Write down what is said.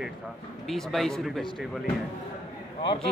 Rate था। 20-22 रुपये। Stable ही है। जी।